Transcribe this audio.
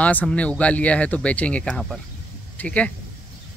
बांस हमने उगा लिया है तो बेचेंगे कहाँ पर, ठीक है।